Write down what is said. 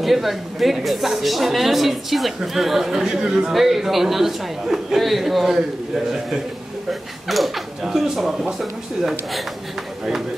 Give a big suction in. No, she's like, There you go. Okay, now let's try it. There you go.